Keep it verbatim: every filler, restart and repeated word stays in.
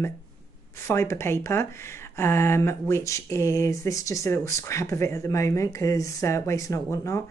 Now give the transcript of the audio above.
fibre paper, um, which is, this is just a little scrap of it at the moment 'cause uh, waste not, want not.